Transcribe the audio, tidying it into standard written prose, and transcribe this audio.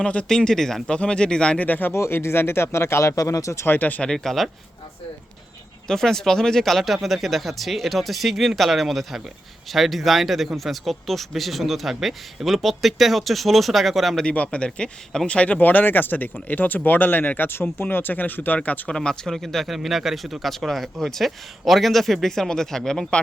হচ্ছে তিনটি ডিজাইন। প্রথমে যে ডিজাইনটি দেখাবো, এই ডিজাইনটিতে আপনারা কালার পাবেন হচ্ছে 6টা শাড়ির কালার। তো ফ্রেন্ডস, প্রথমে যে কালারটা আপনাদেরকে দেখাচ্ছি এটা হচ্ছে সি গ্রিন কালারের মধ্যে থাকবে। শাড়ির ডিজাইনটা দেখুন ফ্রেন্ডস, কত বেশি সুন্দর থাকবে। এগুলো প্রত্যেকটাই হচ্ছে 1600 টাকা করে আমরা দিব আপনাদেরকে। এবং শাড়িটার বর্ডারের কাজটা দেখুন, এটা হচ্ছে বর্ডার লাইনের কাজ, সম্পূর্ণ হচ্ছে এখানে সুতার কাজ করা, মাঝখানেও কিন্তু এখানে মিনাকারি সুতোর কাজ করা হয়েছে, অর্গানজা ফেব্রিক্সের মধ্যে থাকবে এবং।